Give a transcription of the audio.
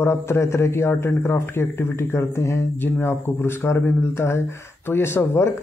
और आप तरह तरह की art and craft की एक्टिविटी करते हैं जिनमें आपको पुरस्कार भी मिलता है, तो ये सब वर्क।